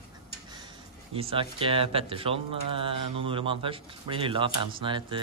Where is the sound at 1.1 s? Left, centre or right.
Centre.